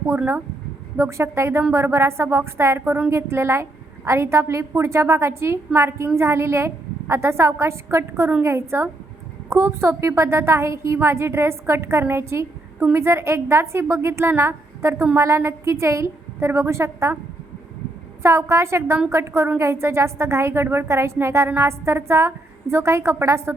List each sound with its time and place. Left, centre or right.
0.9 s a woman's voice: right
18.2 s a woman's voice: right